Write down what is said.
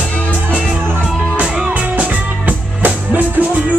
Men kun.